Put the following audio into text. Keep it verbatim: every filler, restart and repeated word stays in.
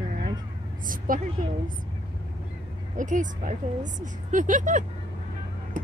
Around. Sparkles. Okay, Sparkles.